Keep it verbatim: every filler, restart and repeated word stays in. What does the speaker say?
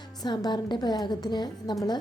സാമ്പാറിന്റെ പാകത്തിന് നമ്മൾ.